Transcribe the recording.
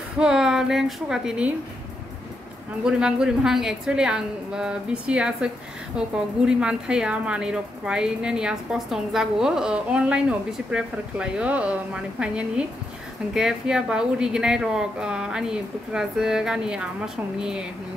Leng suka tini. Gurimang gurimang actually ang bisi aswk oko guri manthaya manwi rok painani as kosto wngjago, online o bisi prefer khlaio manwi painani. Hwnkhe phiya ba o rignai rok ani bwkrajwk ani ama songni.